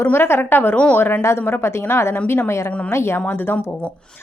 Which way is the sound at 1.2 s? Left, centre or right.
Left.